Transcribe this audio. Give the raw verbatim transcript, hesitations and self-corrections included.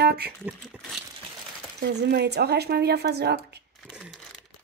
Da sind wir jetzt auch erstmal wieder versorgt.